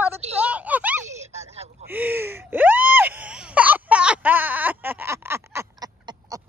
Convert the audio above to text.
Heart attack.